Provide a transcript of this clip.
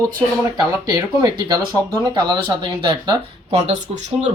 হচ্ছে মানে কালারটা এরকম একটি কালার, সব ধরনের কালারের সাথে কিন্তু একটা কন্ট্রাস্ট খুব সুন্দর।